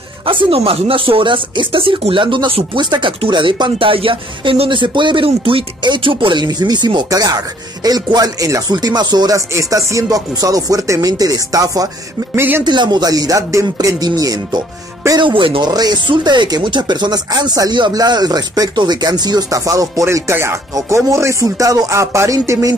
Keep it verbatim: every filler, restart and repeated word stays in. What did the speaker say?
Hace nomás unas horas está circulando una supuesta captura de pantalla en donde se puede ver un tuit hecho por el mismísimo Crack, el cual en las últimas horas está siendo acusado fuertemente de estafa mediante la modalidad de emprendimiento. Pero bueno, resulta de que muchas personas han salido a hablar al respecto de que han sido estafados por el Crack. Como resultado, aparentemente